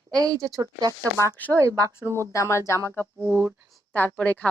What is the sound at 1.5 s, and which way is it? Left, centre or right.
Speech, right.